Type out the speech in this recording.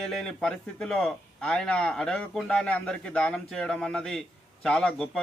లేని పరిస్థితిలో ఆయన అడగకుండానే అందరికీ దానం చేయడం అన్నది చాలా గొప్ప.